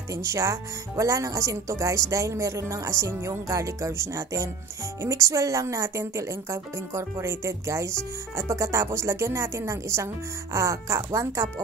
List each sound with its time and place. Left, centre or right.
0.1 s a woman's voice: right